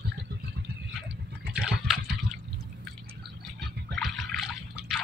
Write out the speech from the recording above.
(no speech)